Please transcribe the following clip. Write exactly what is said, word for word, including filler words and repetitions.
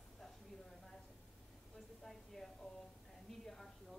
that's real or imagined, was this idea of uh, media archaeology.